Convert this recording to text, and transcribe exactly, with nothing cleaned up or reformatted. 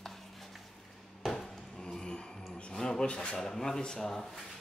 Mm, so ngayon po, sasalang natin sa